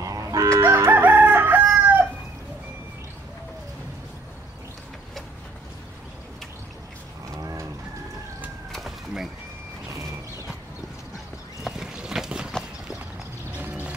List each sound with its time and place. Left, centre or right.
0.0 s fowl: right
0.6 s crowing: right
7.2 s livestock: right
8.7 s a sound: centre
11.6 s a sound: centre
13.6 s horse: right